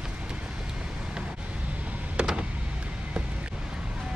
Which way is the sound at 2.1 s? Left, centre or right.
Right.